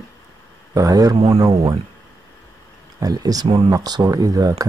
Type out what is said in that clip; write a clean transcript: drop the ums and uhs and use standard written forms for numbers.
غير منون. الاسم المقصور إذا.